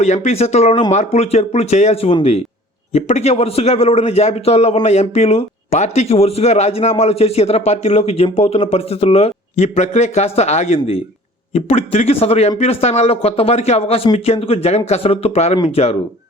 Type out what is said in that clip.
MP సీట్లలోనూ మార్పులు చేర్పులు చేయాల్సి ఉంది. ఇప్పటికే వరుసగా వెలువడిన జాబితాల్లో ఉన్న ఎంపీలు పార్టీకి వరుసగా రాజీనామాలు చేసి ఇతర పార్టీల్లోకి జంప్ అవుతున్న పరిస్థితుల్లో ఈ ప్రక్రియ కాస్త ఆగింది. ఇప్పుడు తిరిగి సదరు ఎంపీల స్థానాల్లో కొత్త వారికి అవకాశం ఇచ్చేందుకు జగన్ కసరత్తు ప్రారంభించారు.